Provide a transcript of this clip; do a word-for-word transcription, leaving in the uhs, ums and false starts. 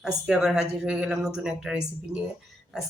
আজকে আবার হাজির হয়ে গেলাম নতুন একটা রেসিপি নিয়ে। আজকে।